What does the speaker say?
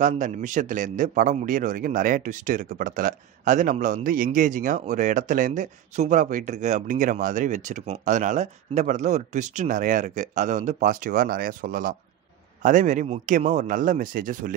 உட்கார்ந்த நிமிஷத்துலேருந்து படம் முடியிற வரைக்கும் நிறையா ட்விஸ்ட்டு இருக்குது படத்தில். அது நம்மளை வந்து எங்கேஜிங்காக ஒரு இடத்துலேருந்து சூப்பராக போயிட்டுருக்கு அப்படிங்கிற மாதிரி வச்சுருக்கும். அதனால் இந்த படத்தில் ஒரு ட்விஸ்ட்டு நிறையா இருக்குது. அதை வந்து பாசிட்டிவாக நிறையா சொல்லலாம். அதேமாரி முக்கியமாக ஒரு நல்ல மெசேஜை சொல்லி.